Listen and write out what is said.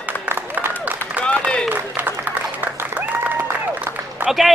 Got it. Okay.